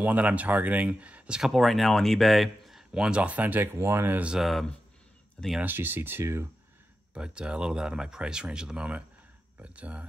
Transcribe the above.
One that I'm targeting, there's a couple right now on eBay. One's authentic, one is, I think an SGC2, but a little bit out of my price range at the moment. But